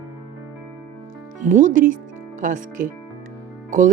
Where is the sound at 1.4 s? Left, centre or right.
Right.